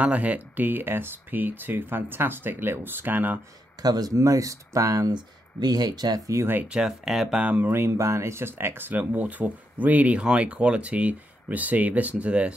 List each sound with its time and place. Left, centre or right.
0.0 s speech: right
3.8 s speech: right
5.7 s speech: right
6.7 s speech: centre
7.3 s speech: right
7.6 s speech: right